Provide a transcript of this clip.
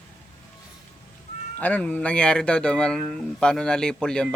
Ano nangyari daw doon? Paano nalipol yun?